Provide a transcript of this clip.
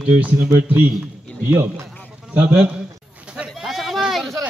Jersey number 3, Biog. Sub ref. Nasa kamay!